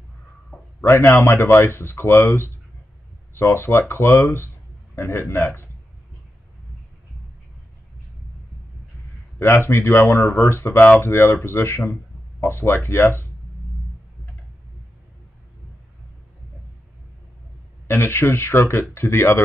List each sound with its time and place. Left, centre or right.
0.5 s a sound: centre
0.8 s a man's voice: left
9.4 s speech: left
17.8 s speech: left